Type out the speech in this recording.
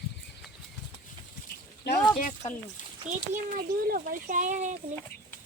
લો, check કરી લો. Paytm માં જોઈ લો, પૈસા આયા હે કે નહીં.